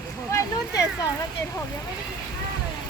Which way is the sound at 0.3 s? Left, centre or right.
Left.